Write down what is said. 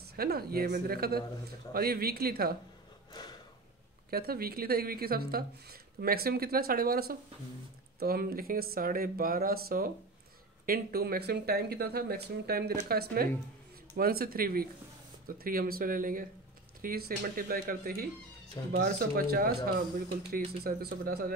है ना, ये मैंने रखा था। और ये वीकली था, क्या था, वीकली था, एक वीक के हिसाब से था। तो मैक्सिमम कितना है, 1250। तो हम लिखेंगे 1250 into maximum time कितना था, मैक्सिमम टाइम दे रखा है इसमें 1 से 3 वीक, तो 3 हम इसमें ले लेंगे। 3 से मल्टीप्लाई करते ही 1250, हाँ बिल्कुल 3 से 3750 आ जाएगा।